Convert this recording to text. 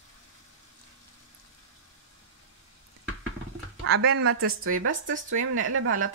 عبين ما تستوي، بس تستوي بنقلبها.